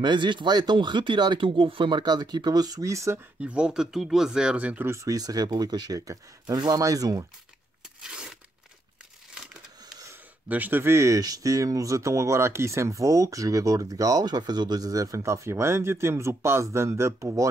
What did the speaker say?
Mas este vai então retirar aqui o gol que foi marcado aqui pela Suíça e volta tudo a zeros entre o Suíça e a República Checa. Vamos lá mais um. Desta vez temos então agora aqui Sam Volk, jogador de Gales, vai fazer o 2-0 frente à Finlândia. Temos o Pazdan da Polónia.